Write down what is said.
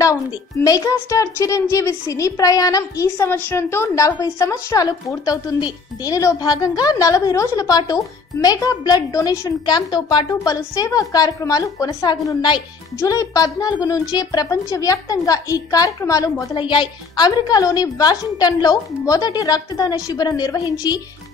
ఉంది. మెగాస్టార్ చిరంజీవి సినీ ప్రయాణం ఈ సంవత్సరంతో 40 సంవత్సరాలు పూర్తవుతుంది. దీనిలో భాగంగా 40 రోజుల పాటు mega blood donation camp తో పాటు పలు సేవా కార్యక్రమాలు కొనసాగనున్నాయి. జూలై 14 నుంచే ప్రపంచవ్యాప్తంగా ఈ కార్యక్రమాలు మొదలయ్యాయి. అమెరికాలోని వాషింగ్టన్ లో మొదటి రక్తదాన శిబిరం నిర్వహించి